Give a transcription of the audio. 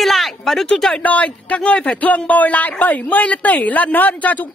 Lại và Đức Chúa Trời đòi các ngươi phải thường bồi lại 70 tỷ lần hơn cho chúng.